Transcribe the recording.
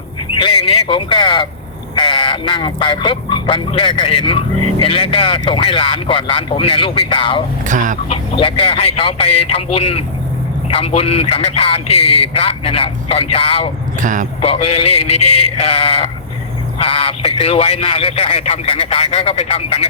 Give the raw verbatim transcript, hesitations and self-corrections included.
เลขนี้ผมก็เอ่อนั่งไปปุ๊บวันแรกก็เห็น เห็นแล้วก็ส่งให้หลานก่อนหลานผมเนี่ยลูกพี่สาว ครับ แล้วก็ให้เขาไปทำบุญทำบุญสังฆทานที่พระนั่นแหละตอนเช้า ครับ บอกเออเลขนี้เอ่ออ่าไปซื้อไว้นะแล้วก็ให้ทำสังฆทานเขาก็ไปทำสังฆ